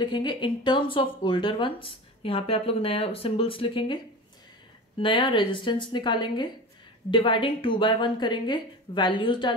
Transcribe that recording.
लिखेंगे in terms of older ones. यहाँ पे आप लोग नया सिंबल्स लिखेंगे, नया रेजिस्टेंस निकालेंगे, डिवाइडिंग 2 by 1 करेंगे, वैल्यूज।